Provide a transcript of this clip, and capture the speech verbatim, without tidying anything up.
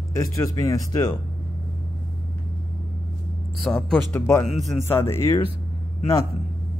It's just being still. So I push the buttons inside the ears, nothing.